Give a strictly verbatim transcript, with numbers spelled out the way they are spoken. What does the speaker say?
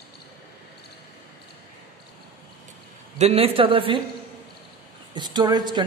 Then next आता है फिर स्टोरेज।